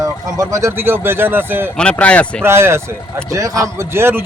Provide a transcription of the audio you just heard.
খাম্বার বাজার দিকেও বেজান আছে। মানে প্রায় আছে। প্রায় আছে। আর যে।